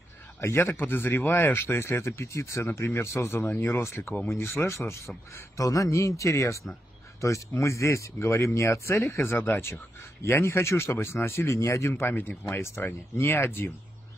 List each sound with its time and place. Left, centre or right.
0.4 s speech: left
11.9 s speech: left